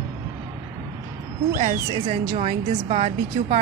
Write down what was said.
Who else is enjoying this barbecue party?